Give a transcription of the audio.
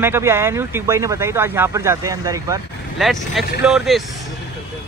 मैं कभी आया नहीं हूँ, टिक भाई ने बताई, तो आज यहाँ पर जाते हैं अंदर एक बार। Let's explore this.